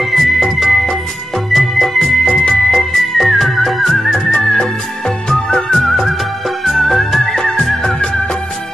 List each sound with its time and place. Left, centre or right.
0.0 s music: centre
2.2 s music: left
2.7 s music: centre
4.5 s music of bollywood: centre
6.6 s music: centre